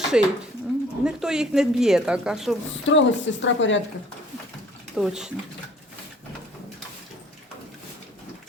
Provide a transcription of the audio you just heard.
Шить. Ніхто їх не б'є так, а що Строгость, сестра порядка. Точно.